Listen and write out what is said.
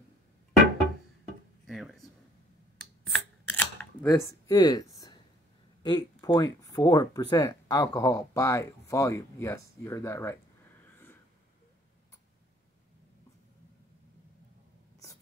Anyways, this is 8.4% alcohol by volume. Yes, you heard that right. It's